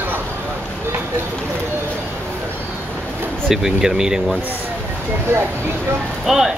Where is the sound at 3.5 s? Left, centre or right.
Centre.